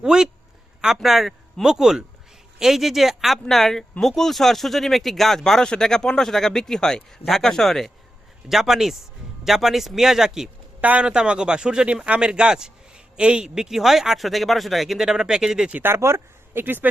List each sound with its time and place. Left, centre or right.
0.0 s a man's voice: centre
1.0 s speech: centre
3.5 s speech: centre
8.4 s speech: centre
10.8 s a man's voice: right
15.8 s speech: right
16.6 s speech: right